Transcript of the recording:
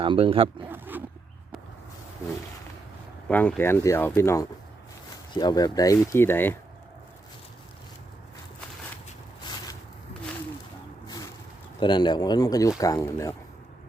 ามเบิ่งครับ วางแผนสิเอาพี่น้อง สิเอาแบบใดวิธีใด ก็นั่นแหละมันก็อยู่กลางนั่นแหล้ว